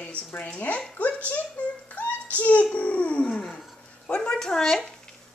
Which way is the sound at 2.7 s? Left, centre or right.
Left.